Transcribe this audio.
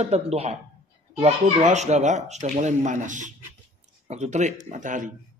Duha. Waktu duha sudah apa? Sudah mulai memanas. Waktu terik matahari.